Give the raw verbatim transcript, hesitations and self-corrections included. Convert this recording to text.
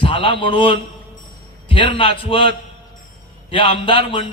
झाला म्हणून थेर नाचवत हे आमदार मंडळ.